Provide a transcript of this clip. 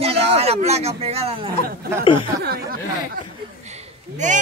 La placa pegada en la...